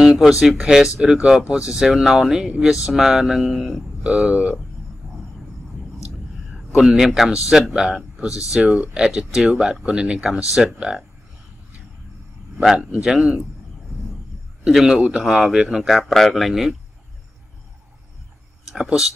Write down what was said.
Possessive case ឬក៏ possessive noun នេះវាស្មើនឹងអឺគុណនាមកម្មសិទ្ធិបាទ possessive adjective បាទគុណនាមកម្មសិទ្ធិបាទបាទអញ្ចឹងយើងមើលឧទាហរណ៍វាក្នុងការប្រើកន្លែងនេះ។